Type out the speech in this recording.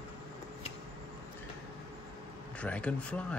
Dragonfly.